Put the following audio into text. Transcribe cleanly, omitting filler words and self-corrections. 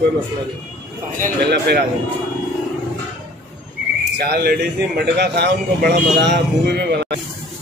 कोई मसला नहीं, मिलना फिर आ जाओ। चार लेडीज ने मटका खाया, उनको बड़ा मजा आया, मूवी में बना।